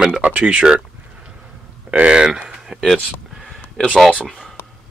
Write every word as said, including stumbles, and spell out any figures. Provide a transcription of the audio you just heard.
A t-shirt, and it's it's awesome.